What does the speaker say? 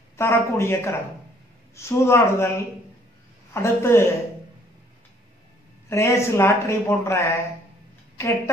தரக்கூடிய கிரகம். சூதாடுதல், அடுத்து ரேஸ், லாட்டரி போன்ற கெட்ட